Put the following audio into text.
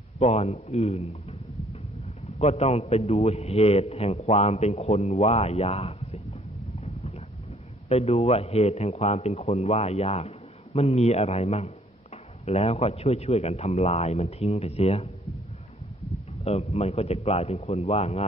ก่อนอื่น ก็ต้องไปดูเหตุแห่งความเป็นคนว่ายากสิ ไปดูว่าเหตุแห่งความเป็นคนว่ายากมันมีอะไรมั่ง แล้วก็ช่วยกันทำลายมันทิ้งไปเสีย มันก็จะกลายเป็นคนว่าง่าย